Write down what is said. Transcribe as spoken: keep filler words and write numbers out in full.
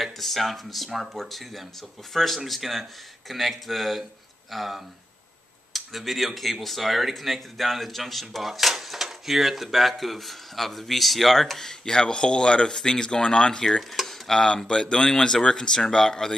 The sound from the smartboard to them. So but first I'm just gonna connect the um, the video cable. So I already connected it down to the junction box. Here at the back of, of the V C R, you have a whole lot of things going on here, um, but the only ones that we're concerned about are the